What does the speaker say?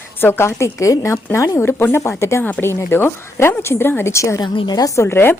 So கார்த்திக்கு நானே ஒரு பொண்ணை பார்த்துட்டேன் அப்படின்னதும் ராமச்சந்திரன் அதிர்ச்சி ஆகிறாங்க. என்னடா சொல்ற?